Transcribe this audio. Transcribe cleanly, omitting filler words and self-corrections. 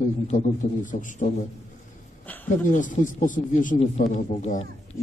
Nikogo, kto nie jest ochrzczony. Pewnie na swój sposób wierzymy w Pana Boga.